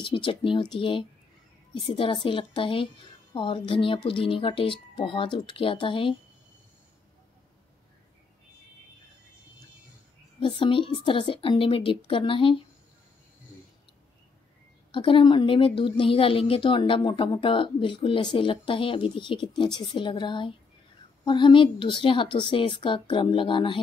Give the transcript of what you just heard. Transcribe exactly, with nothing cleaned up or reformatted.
में चटनी होती है, इसी तरह से लगता है। और धनिया पुदीने का टेस्ट बहुत उठ के आता है। बस हमें इस तरह से अंडे में डिप करना है। अगर हम अंडे में दूध नहीं डालेंगे तो अंडा मोटा मोटा बिल्कुल ऐसे लगता है। अभी देखिए कितने अच्छे से लग रहा है। और हमें दूसरे हाथों से इसका क्रम लगाना है।